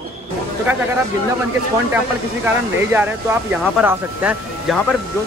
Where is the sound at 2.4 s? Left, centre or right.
Centre.